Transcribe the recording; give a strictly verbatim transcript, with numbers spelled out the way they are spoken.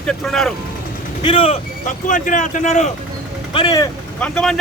చెప్తున్నారు. మీరు తక్కువ అంచనా వేస్తున్నారు. మరి కొంతమంది.